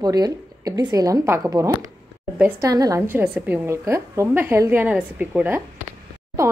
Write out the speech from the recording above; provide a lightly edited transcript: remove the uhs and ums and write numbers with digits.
பொரியல் எப்படி செய்யலாம்னு பார்க்க போகிறோம். பெஸ்ட்டான லஞ்ச் ரெசிபி, உங்களுக்கு ரொம்ப ஹெல்த்தியான ரெசிபி கூட.